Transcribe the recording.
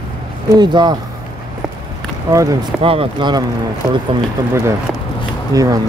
I da odem spavat, naravno, koliko mi to bude Ivan.